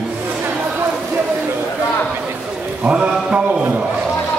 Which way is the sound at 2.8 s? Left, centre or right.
Centre.